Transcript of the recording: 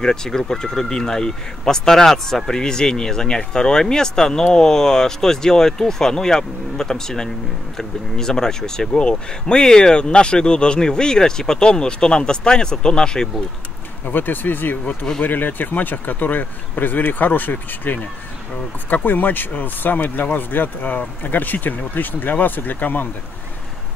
Выиграть игру против Рубина и постараться при везении занять второе место. Но что сделает Уфа, ну, я в этом сильно как бы не заморачиваю себе голову. Мы нашу игру должны выиграть, и потом, что нам достанется, то наше и будет. В этой связи, вот вы говорили о тех матчах, которые произвели хорошее впечатление. В какой матч самый, для вас взгляд, огорчительный, вот лично для вас и для команды?